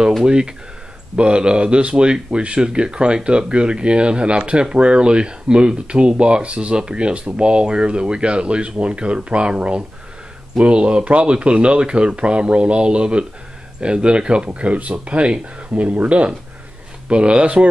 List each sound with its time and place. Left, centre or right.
0.2 s speech: right
15.7 s speech: right
17.1 s speech: right